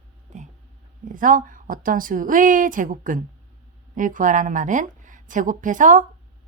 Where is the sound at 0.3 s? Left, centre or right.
Right.